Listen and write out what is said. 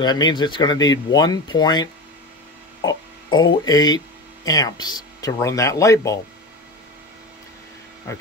That means it's going to need 1.08 amps to run that light bulb.